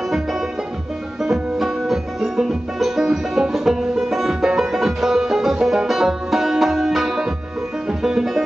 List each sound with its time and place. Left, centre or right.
1.2 s music: centre